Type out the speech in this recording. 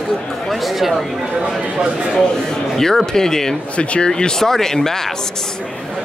Good question. Your opinion, since you started in masks.